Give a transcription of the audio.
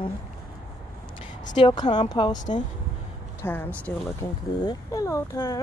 Still composting. Time still looking good. Hello, Time.